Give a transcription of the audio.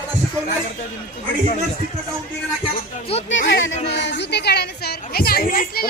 शिकवणार आणि ही नर्स तिथं जाऊन दिलेला. जुते काढा ना सर, जुते काढा ना सर. हे काय बसलेलं.